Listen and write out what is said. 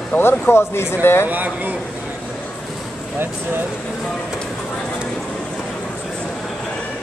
Don't let him cross knees in there. That's it.